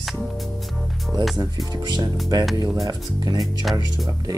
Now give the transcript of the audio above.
See? Less than 50% of battery left, connect charge to update.